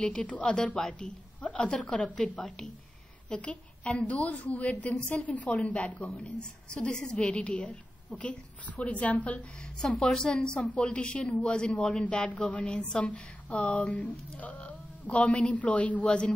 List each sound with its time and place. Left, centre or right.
0.0 s a woman's voice: left
6.2 s a woman's voice: left
10.0 s a woman's voice: centre